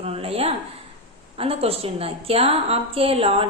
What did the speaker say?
இல்லையா, அந்த கொஸ்டின் தான். கியா ஆப்கே.